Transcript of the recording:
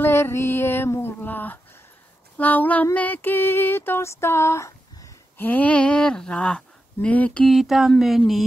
Riemulla laulamme kiitosta. Herra, me kiitämme.